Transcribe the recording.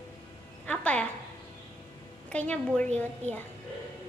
Apa ya? Kayaknya buryut ya.